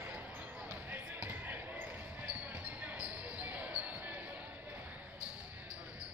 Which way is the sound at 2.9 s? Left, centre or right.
Centre.